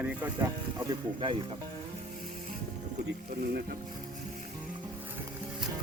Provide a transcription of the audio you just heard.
อันนี้ก็จะเอาไปปลูกได้อยู่ครับ ขุดอีกต้นนึงนะครับ